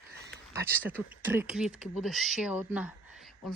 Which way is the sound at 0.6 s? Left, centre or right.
Centre.